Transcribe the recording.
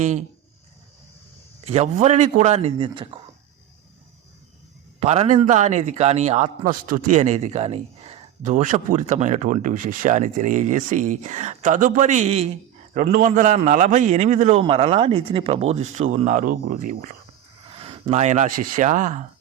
ఎవ్వరిని కూడా నిందించకు. పరనింద అనేది కానీ ఆత్మస్థుతి అనేది కానీ దోషపూరితమైనటువంటి విషయాన్ని తెలియజేసి తదుపరి 248లో మరలా నీతిని ప్రబోధిస్తూ ఉన్నారు గురుదేవులు. నాయనా శిష్య,